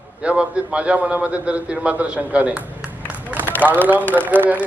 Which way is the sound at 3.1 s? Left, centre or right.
Right.